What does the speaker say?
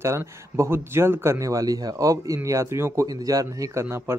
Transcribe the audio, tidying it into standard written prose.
बहुत जल्द करने वाली है। अब इन यात्रियों को इंतजार नहीं करना पड़।